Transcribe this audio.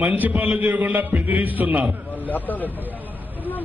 మంచి పనులు చేయకుండా బెదిరిస్తున్నారు.